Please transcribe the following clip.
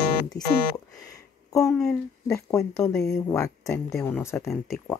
1.25 con el descuento de Wagten de 1.74.